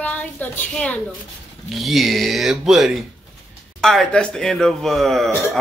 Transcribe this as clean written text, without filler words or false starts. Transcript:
The channel. Yeah, buddy. All right, that's the end of.